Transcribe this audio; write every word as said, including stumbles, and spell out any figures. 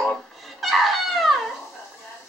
Ah!